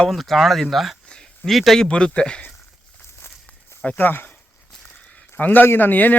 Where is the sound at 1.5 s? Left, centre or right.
Centre.